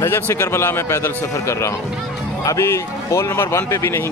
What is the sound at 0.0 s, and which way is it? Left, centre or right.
Speech, left.